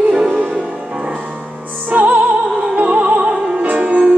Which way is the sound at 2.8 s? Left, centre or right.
Right.